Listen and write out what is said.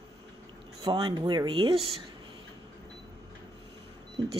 Find where he is. I think